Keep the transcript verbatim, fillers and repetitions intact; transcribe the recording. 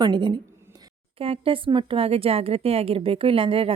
ಕೊಂಡಿದ್ದೇನೆ. Cactus ಮುಟ್ಟುವಾಗ ಜಾಗ್ರತೆಯಾಗಿರಬೇಕು, ಇಲ್ಲಾಂದರೆ.